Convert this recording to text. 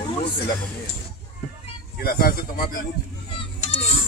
Dulce la comida. Y la salsa de tomate dulce.